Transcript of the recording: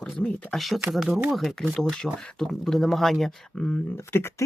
Розумієте? А що це за дороги, крім того, що тут буде намагання втекти?